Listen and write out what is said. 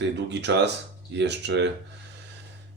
Długi czas jeszcze.